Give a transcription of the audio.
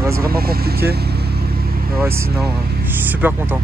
Ça reste vraiment compliqué. Mais ouais, sinon, je suis super content.